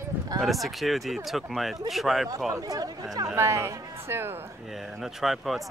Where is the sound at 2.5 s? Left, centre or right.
Right.